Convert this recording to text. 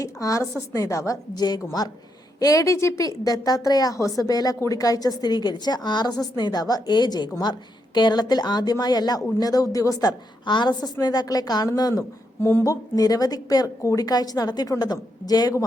RSS നേതാവ് Jayakumar. ADGP Dattatreya Hosabale കൂടിക്കാഴ്ച സ്ഥിരീകരിച്ച് RSS നേതാവ് എ ജയകുമാർ. കേരളത്തിൽ ആദ്യമായല്ല ഉന്നത ഉദ്യോഗസ്ഥർ RSS നേതാക്കളെ കാണുന്നതെന്നും മുമ്പും നിരവധി പേർ കൂടിക്കാഴ്ച നടത്തിയിട്ടുണ്ടെന്നും ജയകുമാർ.